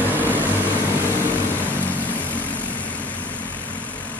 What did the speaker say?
(no speech)